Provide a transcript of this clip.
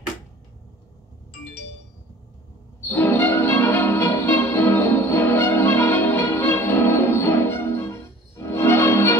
(no speech)